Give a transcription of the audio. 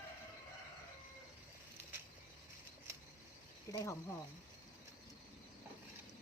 จะได้หอมๆ